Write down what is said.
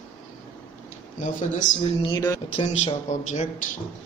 Now for this we'll need a thin sharp object.